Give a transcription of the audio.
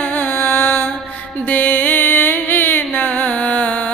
দে না।